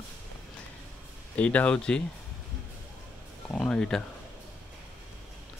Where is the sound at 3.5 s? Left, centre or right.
Centre.